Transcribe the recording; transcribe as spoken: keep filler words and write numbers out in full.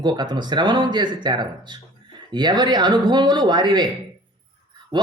ఇంకొక అతను శ్రవణం చేసి చేరవచ్చు. ఎవరి అనుభవములు వారివే.